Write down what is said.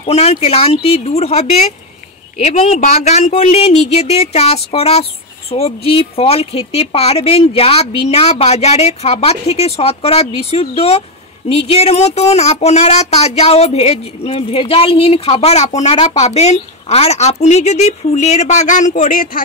আপনার ক্লান্তি দূর হবে এবং বাগান করলে নিজেদের চাষ করা সবজি ফল খেতে পারবেন, যা বিনা বাজারে খাবার থেকে শতকরা বিশুদ্ধ। নিজের মতন আপনারা তাজা ও ভেজালহীন খাবার আপনারা পাবেন। আর আপনি যদি ফুলের বাগান করে থাকেন।